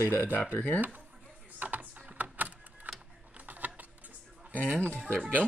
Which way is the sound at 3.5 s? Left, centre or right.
Right.